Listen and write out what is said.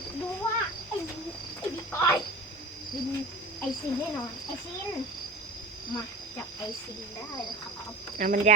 ดูว่าไอ้ ดีออย เป็นไอซินแน่นอน ไอซิน มาจับไอซินได้แล้วครับ อ่ะมันย